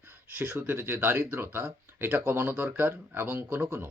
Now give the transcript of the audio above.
শিশুদের যে দারিদ্রতা এটা কমানো দরকার এবং কোনো কোনো।